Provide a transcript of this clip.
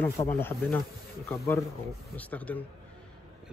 طبعا لو حبينا نكبر أو نستخدم.